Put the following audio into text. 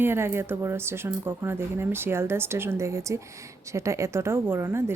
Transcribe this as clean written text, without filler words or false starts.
এর আগে এত বড় স্টেশন কখনো দেখিনি। আমি শিয়ালদা স্টেশন দেখেছি, সেটা এতটাও বড় না।